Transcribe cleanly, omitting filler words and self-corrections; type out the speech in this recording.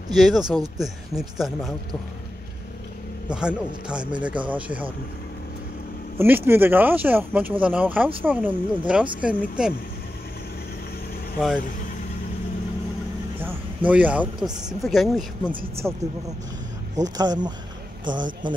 Jeder sollte nebst einem Auto noch einen Oldtimer in der Garage haben. Und nicht nur in der Garage, auch manchmal dann auch rausfahren und rausgehen mit dem. Weil ja, neue Autos sind vergänglich, man sieht es halt überall. Oldtimer, da hat man